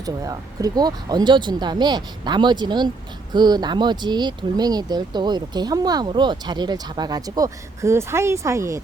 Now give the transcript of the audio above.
줘요. 그리고 얹어준 다음에 나머지는 그 나머지 돌멩이들 또 이렇게 현무암으로 자리를 잡아 가지고 그 사이사이에.